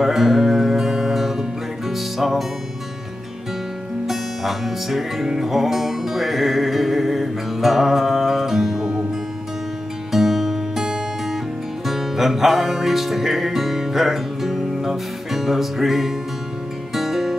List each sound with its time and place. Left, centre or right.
0.0 s music: centre
4.1 s music: centre
10.1 s music: centre